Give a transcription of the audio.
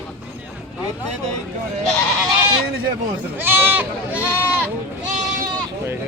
300 300।